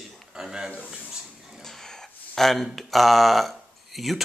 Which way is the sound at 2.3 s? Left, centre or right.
Centre.